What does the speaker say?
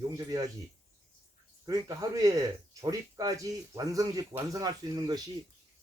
용접해야지. 그러니까 하루에 조립까지 완성할 수 있는 것이.